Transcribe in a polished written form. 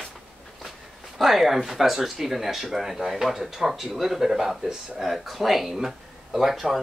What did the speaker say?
Hi, I'm Professor Stephen Neshyba, and I want to talk to you a little bit about this claim, electron